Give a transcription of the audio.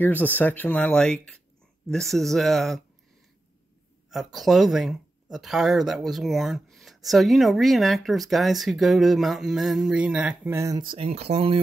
Here's a section I like. This is a clothing, attire that was worn. So, you know, reenactors, guys who go to Mountain Men reenactments and colonial